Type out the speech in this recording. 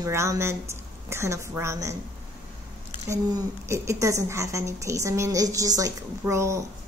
Ramen, kind of ramen. And it doesn't have any taste. I mean, it's just like raw.